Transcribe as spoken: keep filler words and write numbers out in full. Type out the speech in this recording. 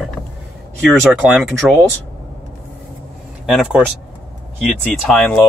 Here's our climate controls. And of course, heated seats high and low.